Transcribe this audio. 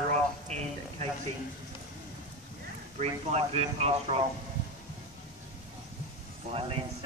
Ross and Casey. Bred by Bert Ostrov. By Land.